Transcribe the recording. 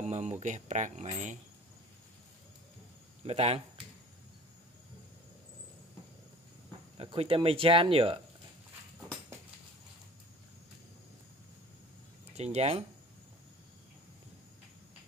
Ma mâu geh prăk may. May tăng. Khuch ta may jan yơh. Jêng jăng.